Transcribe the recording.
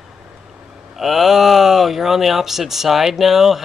Oh, you're on the opposite side now?